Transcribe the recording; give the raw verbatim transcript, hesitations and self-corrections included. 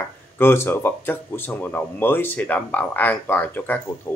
Cơ sở vật chất của sân vận động mới sẽ đảm bảo an toàn cho các cầu thủ.